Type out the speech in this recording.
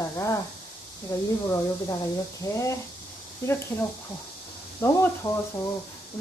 제가 일부러 여기다가 이렇게 놓고 너무 더워서.